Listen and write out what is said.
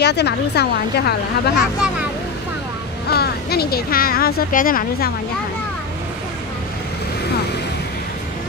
不要在马路上玩就好了，好不好？不要在马路上玩。嗯，那你给他，然后说不要在马路上玩就好了。不要在马路上玩。嗯。